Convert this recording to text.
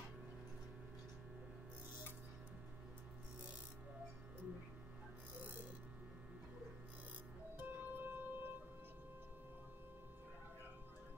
(no speech)